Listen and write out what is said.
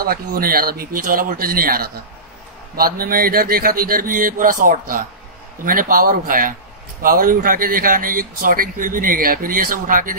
बाकी वो नहीं आ रहा था, BPH वाला वोल्टेज नहीं आ रहा था। बाद में मैं इधर देखा तो इधर भी ये पूरा शॉर्ट था, तो मैंने पावर उठाया, पावर भी उठा के देखा, नहीं ये शॉर्टिंग फिर भी नहीं गया। फिर ये सब उठा के।